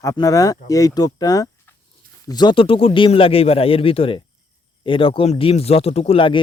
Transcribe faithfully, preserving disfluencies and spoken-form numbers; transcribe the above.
আপনারা এই টোপটা যতটুকু ডিম লাগে এবার এর ভিতরে এরকম ডিম যতটুকু লাগে।